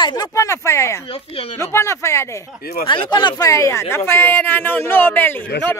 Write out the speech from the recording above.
Look on the fire here. Look on the fire there. And look on the fire here. The fire here now, no belly. No.